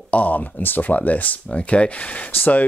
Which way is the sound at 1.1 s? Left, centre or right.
Left.